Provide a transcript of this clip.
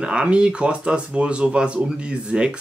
Ami kostet das wohl sowas um die 6